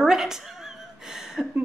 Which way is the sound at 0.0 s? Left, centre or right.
Centre.